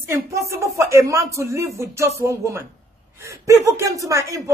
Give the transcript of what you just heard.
Impossible for a man to live with just one woman. People came to my inbox.